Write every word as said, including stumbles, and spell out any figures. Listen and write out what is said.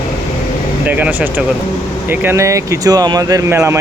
দেখানোর চেষ্টা করব। এখানে কিছু আমাদের মেলামাইন।